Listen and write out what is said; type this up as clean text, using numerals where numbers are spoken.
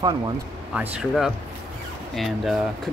Fun ones. I screwed up and couldn't.